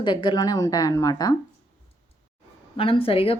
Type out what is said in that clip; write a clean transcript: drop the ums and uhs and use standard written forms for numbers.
దగ్గరలోనే ఉంటాయన్నమాట. మనం సరిగా.